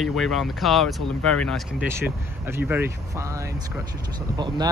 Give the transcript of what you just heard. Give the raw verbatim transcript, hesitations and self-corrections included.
Your way around the car, it's all in very nice condition. A few very fine scratches just at the bottom there.